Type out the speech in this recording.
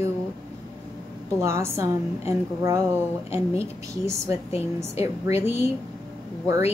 Blossom and grow and make peace with things. It really worries.